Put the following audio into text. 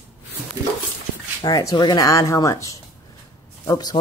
All right, so we're gonna add how much? Oops, hold.